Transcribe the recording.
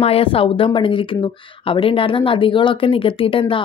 സൗധം പണിഞ്ഞിരിക്കുന്നു. അവിടെ ഉണ്ടായിരുന്ന നദികളൊക്കെ നികത്തിയിട്ട് എന്താ?